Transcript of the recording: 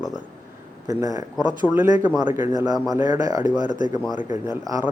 പിന്നെ കുറച്ചുള്ളിലേക്ക് മാറിക്കഴിഞ്ഞാൽ, ആ മലയുടെ അടിവാരത്തേക്ക് മാറിക്കഴിഞ്ഞാൽ.